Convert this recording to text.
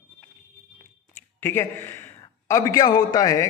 ठीक है, अब क्या होता है?